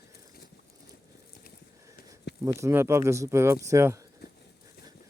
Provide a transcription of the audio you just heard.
Bo to naprawdę super opcja.